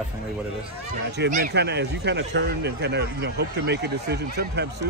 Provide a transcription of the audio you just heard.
Definitely what it is. Gotcha. And then kind of as you kind of turn and kind of, hope to make a decision sometime soon.